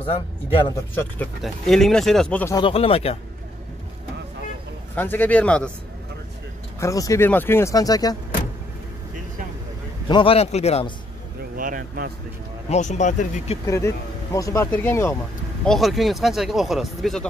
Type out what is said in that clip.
Ham ideal turibdi, чётко turibdi. 50 million so'rayapsiz, bozor savdo qildimi aka? Qanchaga bermadingiz? 43 ga bermadingiz. Ko'nglingiz qancha aka? Kelishamiz aka. Nima variant qilib beramiz? Yo'q, variant emas degan. Moshin barter, выкуп, kredit, moshin barterga ham yo'qmi? Oxiri ko'nglingiz qancha aka? Oxiri. Sizni bezovta.